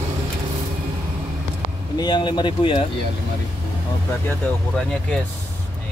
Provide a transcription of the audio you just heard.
Ini yang 5.000 ya? Iya, 5.000. Oh, berarti ada ukurannya, guys.